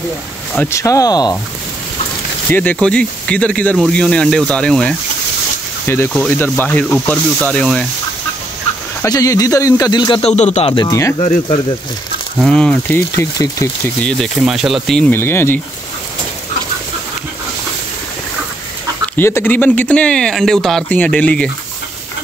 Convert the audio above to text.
अच्छा, ये देखो जी किधर किधर मुर्गियों ने अंडे उतारे हुए हैं। ये देखो इधर बाहर ऊपर भी उतारे हुए हैं। अच्छा, ये जिधर इनका दिल करता है उधर उतार देती हैं। उधर ही उतार देते हैं। हाँ ठीक ठीक ठीक ठीक ठीक। ये देखें माशाल्लाह 3 मिल गए हैं जी। ये तकरीबन कितने अंडे उतारती हैं डेली के?